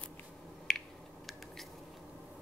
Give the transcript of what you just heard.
(no speech)